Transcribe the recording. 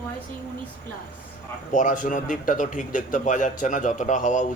বয়স এই 19 প্লাস। পড়াশুনোর দিকটা তো ঠিক দেখতে পাওয়া যাচ্ছে না যতটা হওয়া।